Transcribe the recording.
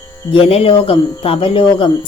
ജനലോകം, തപലോകം,